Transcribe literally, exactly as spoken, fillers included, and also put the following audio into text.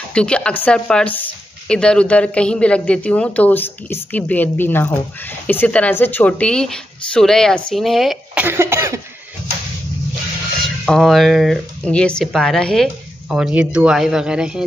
क्योंकि अक्सर पर्स इधर उधर कहीं भी रख देती हूँ तो उसकी इसकी बेअदबी ना हो। इसी तरह से छोटी सूरह यासीन है और ये सिपारा है और ये दुआएं वगैरह हैं।